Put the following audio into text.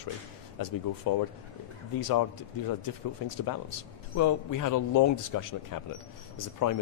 As we go forward, these are difficult things to balance. Well, we had a long discussion at Cabinet. As the Prime